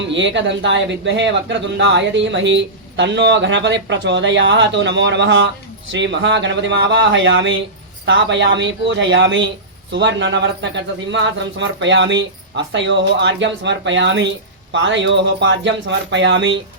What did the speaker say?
ఏకదంతాయ విద్మహే వక్రతుండాయ ధీమహి తన్నో గణపతి ప్రచోదయాత్. నమో నమః. శ్రీ మహాగణపతిమావాహయామి, స్థాపయామి, పూజయామి. సువర్ణ నవరత్న కచ సింహాసనం సమర్పయామి. హస్తయోః ఆర్ఘ్యం సమర్పయామి. పాదయోః పాద్యం సమర్పయామి.